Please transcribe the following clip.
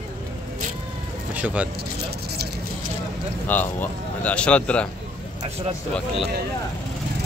شوف هذا، ها هو هذا 10 دراهم. 10. تبارك الله.